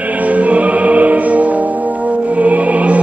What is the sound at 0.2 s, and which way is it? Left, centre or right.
Music, right.